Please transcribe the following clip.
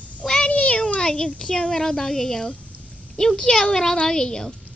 What do you want, you cute little doggy, you? You cute little doggy, you.